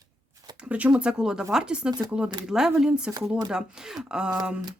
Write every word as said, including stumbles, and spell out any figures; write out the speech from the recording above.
Причому це колода вартісна, це колода від Левелін, це колода. Е,